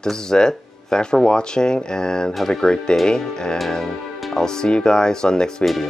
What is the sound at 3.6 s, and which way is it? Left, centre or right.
Speech, centre.